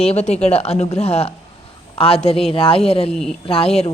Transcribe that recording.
ದೇವತೆಗಳ ಅನುಗ್ರಹ. ಆದರೆ ರಾಯರು.